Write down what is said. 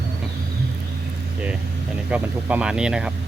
โอเคอันนี้ก็บรรทุกประมาณนี้นะครับ